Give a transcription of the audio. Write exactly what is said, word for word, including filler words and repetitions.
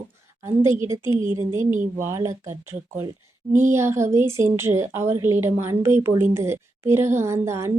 அந்த இடத்தில் இருந்தே நீ வாழ கற்றுக்கொள். நீயாகவே சென்று அவர்களிடம் அன்பை பொழிந்து பிறகு அந்த அன்பை.